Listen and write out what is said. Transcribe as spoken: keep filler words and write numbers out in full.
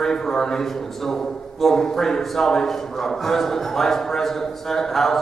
Pray for our nation. And so, Lord, we pray your salvation for our president, vice president, Senate, House.